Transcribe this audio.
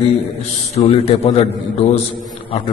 Slowly taper the dose after.